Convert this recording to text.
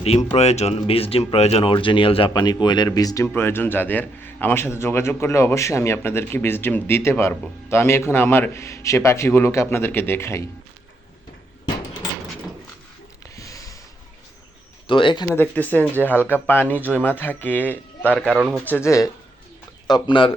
ডিম প্রয়োজন, বীজ ডিম প্রয়োজন, অরিজিনাল জাপানি কোয়েলের বীজ ডিম প্রয়োজন যাদের, আমার সাথে যোগাযোগ করলে অবশ্যই আমি আপনাদেরকে বীজ ডিম দিতে পারবো। তো আমি এখন আমার সে পাখিগুলোকে আপনাদেরকে দেখাই। তো এখানে দেখতেছেন যে হালকা পানি জমা থাকে, তার কারণ হচ্ছে যে আপনার